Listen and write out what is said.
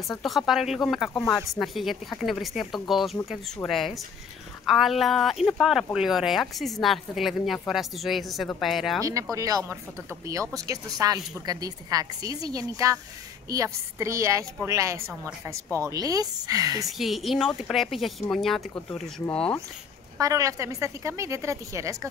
Το είχα πάρει λίγο με κακό μάτι στην αρχή, γιατί είχα εκνευριστεί από τον κόσμο και τις ουρές. Αλλά είναι πάρα πολύ ωραία. Αξίζει να έρθετε δηλαδή μια φορά στη ζωή σας εδώ πέρα. Είναι πολύ όμορφο το τοπίο, όπως και στο Σάλτσμπουργκ αντίστοιχα αξίζει. Γενικά η Αυστρία έχει πολλές όμορφες πόλεις. Ισχύει. Είναι ό,τι πρέπει για χειμωνιάτικο τουρισμό. Παρ' όλα αυτά, εμείς σταθήκαμε ιδιαίτερα τυχερές,